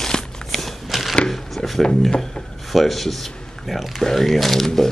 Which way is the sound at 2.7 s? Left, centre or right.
Centre.